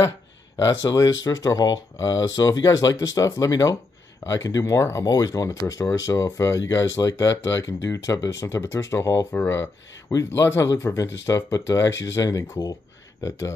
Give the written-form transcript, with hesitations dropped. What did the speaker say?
Yeah, that's the latest thrift store haul. So if you guys like this stuff, let me know. I can do more. I'm always going to thrift stores, so if you guys like that, I can do some type of thrift store haul for. We a lot of times look for vintage stuff, but actually just anything cool that.